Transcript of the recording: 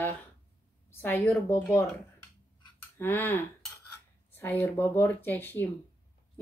Sayur bobor. Nah, sayur bobor cesim.